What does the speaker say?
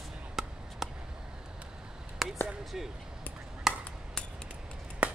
8-7-2.